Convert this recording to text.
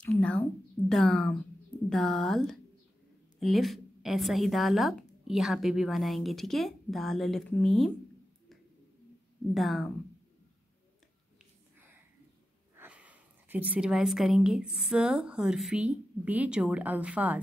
Now दाम, दाल अलिफ, ऐसा ही दाल आप यहाँ पे भी बनाएंगे, ठीक है। दाल अलिफ मीम दाम। फिर से रिवाइज करेंगे। स हरफी बेजोड़ अल्फाज।